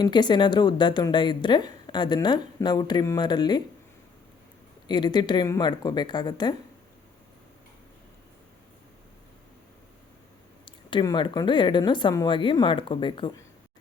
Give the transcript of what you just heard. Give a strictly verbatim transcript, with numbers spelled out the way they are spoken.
In case ಏನಾದರೂ ಉದ್ದ ತುಂಡ ಇದ್ದರೆ ಅದನ್ನು ನಾವು ಟ್ರಿಮ್ಮರಲ್ಲಿ ಈ ರೀತಿ ಟ್ರಿಮ್ ಮಾಡ್ಕೋಬೇಕಾಗತ್ತೆ. ಟ್ರಿಮ್ ಮಾಡಿಕೊಂಡು ಎರಡನ್ನೂ ಸಮವಾಗಿ ಮಾಡ್ಕೋಬೇಕು.